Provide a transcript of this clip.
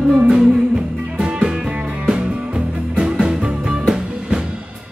Вогні.